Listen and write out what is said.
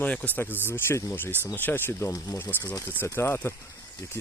Якось так звучить, може, і сумасшедший дом, можна сказати, це театр, який.